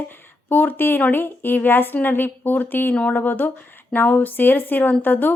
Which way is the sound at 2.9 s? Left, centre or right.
Left.